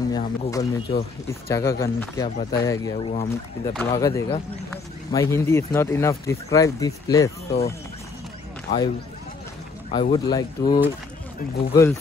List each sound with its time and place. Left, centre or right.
0.1 s speech: centre